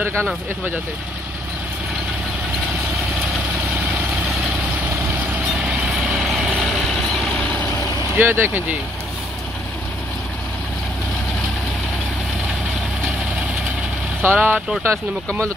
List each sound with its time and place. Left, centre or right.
5.5 s vehicle: centre
8.2 s speech: right
14.2 s speech: right
14.8 s speech: right